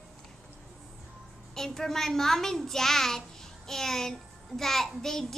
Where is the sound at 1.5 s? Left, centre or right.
Centre.